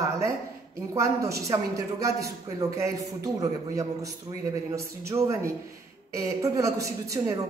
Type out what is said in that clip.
In quanto ci siamo interrogati su quello che è il futuro che vogliamo costruire per i nostri giovani, e proprio la Costituzione europea.